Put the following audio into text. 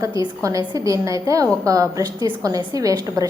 తీసుకొనేసి దీన్ని అయితే ఒక బ్రష్ తీసుకొనేసి వేస్ట్ బ్రష్.